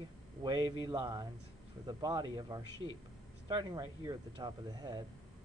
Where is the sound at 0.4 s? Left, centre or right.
Centre.